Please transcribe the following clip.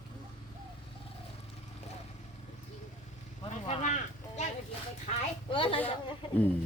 ข้างหน้าย่าก็เดี๋ยวไปขาย อืม